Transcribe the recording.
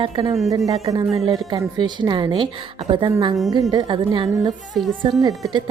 എന്തുണ്ടാക്കണം എന്നുള്ളൊരു കൺഫ്യൂഷനാണ്. അപ്പോൾ ഇതാ നങ്കുണ്ട്, അത് ഞാനൊന്ന് ഫ്രീസറിന് എടുത്തിട്ട്.